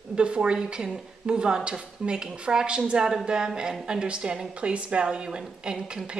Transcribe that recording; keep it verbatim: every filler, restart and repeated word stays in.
before you can move on to making fractions out of them and understanding place value and, and comparing.